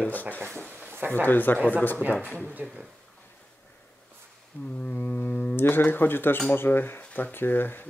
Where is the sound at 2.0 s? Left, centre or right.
Right.